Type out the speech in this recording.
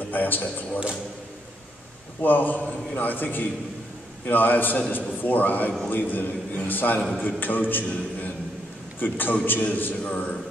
The past at Florida? Well, I think I have said this before. I believe that a sign of a good coach and good coaches are